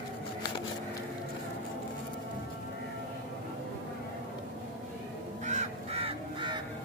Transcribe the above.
(no speech)